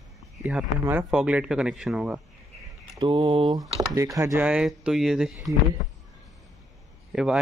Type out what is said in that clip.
यहाँ पे हमारा फॉग लाइट का कनेक्शन होगा। तो देखा जाए तो ये देखिए, ये।